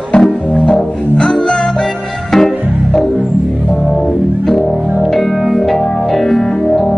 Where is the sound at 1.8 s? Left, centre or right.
Centre.